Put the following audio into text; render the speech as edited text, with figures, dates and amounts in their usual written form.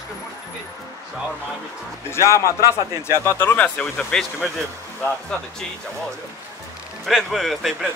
Shawarma amici. Deja am atras atenția, toată lumea se uită pe aici că merge la stradă. Ce e aici? Aoleu. Brand, bă, ăsta e brand.